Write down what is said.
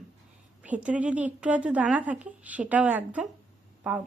ভেতরে যদি একটু আধটু দানা থাকে সেটাও একদম পাউডার।